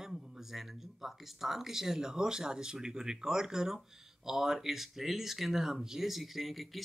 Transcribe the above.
मैं मोहम्मद ज़ैन अंजुम पाकिस्तान के शहर लाहौर से आज इस वीडियो को रिकॉर्ड कर रहा हूँ और इस प्लेलिस्ट के अंदर हम ये सीख रहे हैं कि किस